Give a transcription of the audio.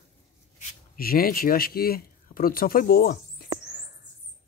Gente, eu acho que a produção foi boa.